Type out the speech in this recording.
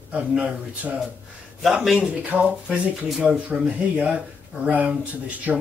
of no return. That means we can't physically go from here around to this junction.